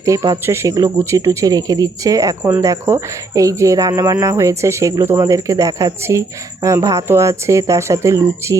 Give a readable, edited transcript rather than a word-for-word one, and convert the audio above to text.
দেখতেই পাচ্ছ সেগুলো গুছিয়ে টুছিয়ে রেখে দিচ্ছে। এখন দেখো এই যে রান্নাবান্না হয়েছে সেগুলো তোমাদেরকে দেখাচ্ছি। ভাতও আছে, তার সাথে লুচি।